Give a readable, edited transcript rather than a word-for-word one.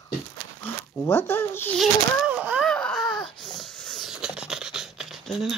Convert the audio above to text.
What the?